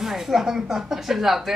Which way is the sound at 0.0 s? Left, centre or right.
Centre.